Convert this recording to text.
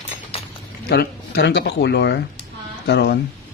Karon ka pa color? Karon.